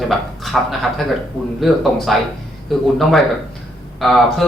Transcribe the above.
จะแบบคับนะครับ ถ้าเกิดคุณเลือกตรงไซส์คือคุณต้องไปแบบ เพิ่ม